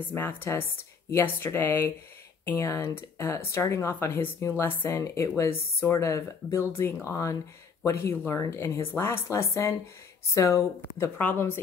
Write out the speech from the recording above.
His math test yesterday, and starting off on his new lesson, it was sort of building on what he learned in his last lesson. So the problems that